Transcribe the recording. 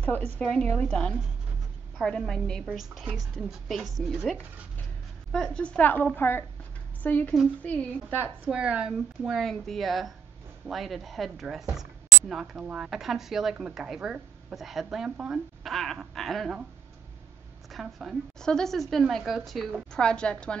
Coat is very nearly done. Pardon my neighbor's taste in bass music. But just that little part. So you can see that's where I'm wearing the lighted headdress. I'm not gonna lie. I kind of feel like MacGyver with a headlamp on. I don't know. It's kind of fun. So this has been my go-to project when